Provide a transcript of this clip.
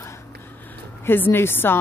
His new song.